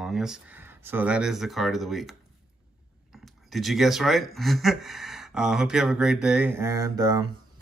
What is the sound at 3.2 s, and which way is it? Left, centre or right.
Speech, centre.